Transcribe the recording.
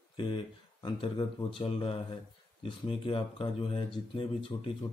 के अंतर्गत वो चल रहा है, जिसमें कि आपका जो है जितने भी छोटी छोटी।